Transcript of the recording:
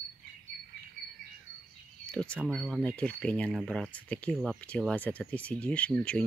Тут самое главное терпение набраться. Такие лапти лазят, а ты сидишь и ничего не